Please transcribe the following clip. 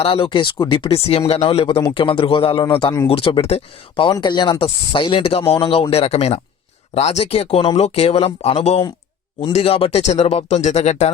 Nara లోకేష్కు deputy సీఎంగానో లేకపోతే ముఖ్యమంత్రి హోదాలోనో తనను కూర్చోబెడితే పవన్ కళ్యాణ్ అంత సైలెంట్గా మౌనంగా ఉండే రకమైన. రాజకీయ కోణంలో కేవలం అనుభవం ఉంది కాబట్టే చంద్రబాబుతో జతగట్టాను.